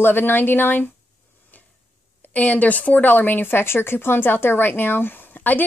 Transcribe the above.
$11.99. And there's $4 manufacturer coupons out there right now. I did.